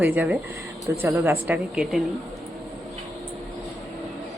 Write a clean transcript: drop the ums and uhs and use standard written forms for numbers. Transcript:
হয়ে যাবে। তো চলো গাছটাকে কেটে নিই।